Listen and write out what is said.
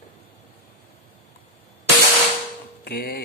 Oke.